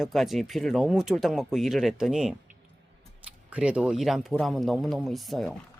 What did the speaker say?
저녁까지 비를 너무 쫄딱 맞고 일을 했더니 그래도 일한 보람은 너무너무 있어요.